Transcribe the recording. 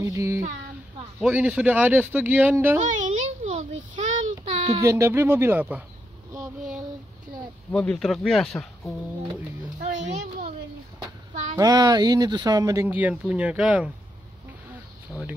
Ini di sampah. Oh, ini sudah ada sto Gian dang. Oh, ini mobil sampah. Tu Gian da beli mobil apa? Mobil truk. Mobil truk biasa. Oh, iya. Oh, ini mobil. Ah, ini tu sama deng Gian punya, kang. Sama deng.